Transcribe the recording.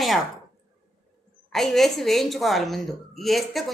ఆకు అవి వేసి వేయించుకోవాలి ముందు. వేస్తే.